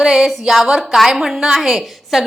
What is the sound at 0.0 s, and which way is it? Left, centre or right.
A woman's voice, centre.